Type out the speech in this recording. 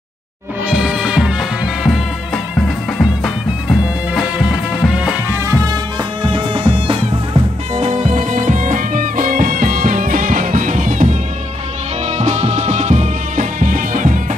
(no speech)